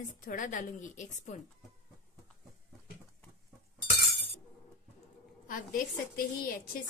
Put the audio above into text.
थोड़ा डालूंगी, 1 स्पून। आप देख सकते ही अच्छे।